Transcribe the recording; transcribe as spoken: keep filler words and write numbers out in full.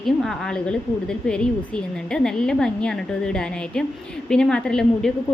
ആളുകൾ കൂടുതൽ പേര് യൂസ് ചെയ്യുന്നുണ്ട്. നല്ല ഭംഗിയാണ് കേട്ടോ ഇത് ഇടാനായിട്ട്. പിന്നെ മാത്രമല്ല മുടിയൊക്കെ.